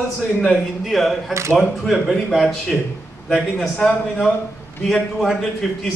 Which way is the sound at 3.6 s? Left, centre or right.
Centre.